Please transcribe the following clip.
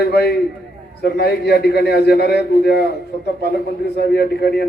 भाई सरनाईक या ठिकाणी आज येणार आहेत. उद्या स्वतः पालकमंत्री साहेब या ठिकाणी.